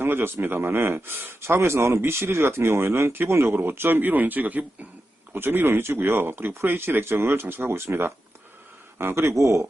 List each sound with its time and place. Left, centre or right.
0.0 s a man's voice: right